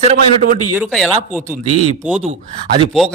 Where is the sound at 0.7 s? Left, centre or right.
Centre.